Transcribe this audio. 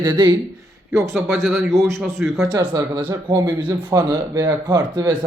Değil. Yoksa bacadan yoğuşma suyu kaçarsa arkadaşlar kombimizin fanı veya kartı vesaire.